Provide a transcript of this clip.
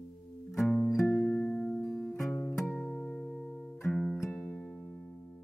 (no speech)